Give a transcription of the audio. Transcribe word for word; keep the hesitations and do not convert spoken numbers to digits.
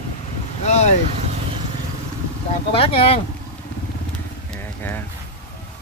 Rồi, chào cô bác nha. Dạ, dạ.